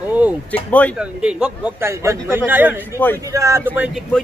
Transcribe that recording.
Oo. Chick boy. Hindi, wag tayo dyan. Hindi tayo Mahina yun. Hindi chick boy. pwede sa Dubai chick boy.